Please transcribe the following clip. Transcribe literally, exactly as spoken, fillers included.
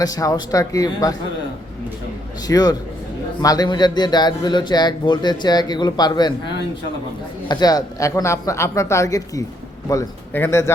সাহসটা কি? Sure? Multimeter দিয়ে diode value check, voltage check এগুলো পারবেন? হ্যাঁ, ইনশাল্লাহ পারবো। আচ্ছা, এখন আপনার আপনার টার্গেট কি বলেন এখান থেকে?